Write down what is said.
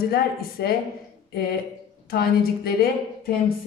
ise tanecikleri temsil.